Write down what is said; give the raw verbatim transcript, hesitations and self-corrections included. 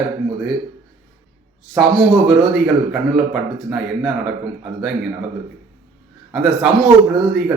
இருக்கும்போது சமூக விரோதிகள் கண்ணில் பட்டுச்சுன்னா என்ன நடக்கும்? அதுதான் இங்கே நடந்திருக்கு. அந்த சமூக விரோதிகள்.